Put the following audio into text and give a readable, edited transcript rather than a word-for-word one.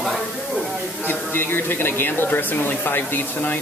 Do you think you're taking a gamble dressing only 5D tonight?